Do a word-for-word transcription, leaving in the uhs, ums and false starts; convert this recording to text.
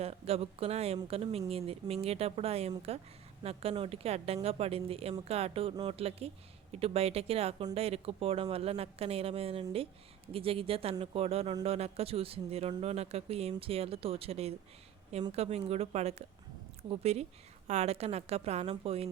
గబుక్కున ఆ ఎముకను మింగింది. మింగేటప్పుడు ఆ ఎముక నక్క నోటికి అడ్డంగా పడింది. ఎముక అటు నోట్లోకి ఇటు బయటికి రాకుండా ఇరుక్కుపోవడం వల్ల నక్క నేలమీద నుండి గిజగిజ తన్నుకోవడం రెండో నక్క చూసింది. రెండో నక్కకు ఏం చేయాలో తోచలేదు. ఎముక మింగుడు పడక, ఊపిరి ఆడక నక్క ప్రాణం పోయింది.